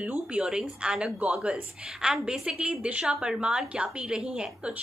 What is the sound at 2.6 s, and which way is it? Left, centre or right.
A woman's voice, right.